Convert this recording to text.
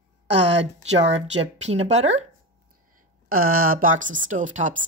A jar of Jif peanut butter, a box of Stovetop